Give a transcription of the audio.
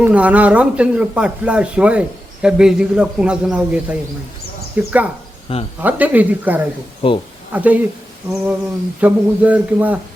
नाना रामचंद्र पाटलाशिवाय ह्या बेदिकला कुणाचं नाव घेता येत नाही. ते का? आद्य भेदिककार आहे तो. हो. आता ही शबगुजर किंवा.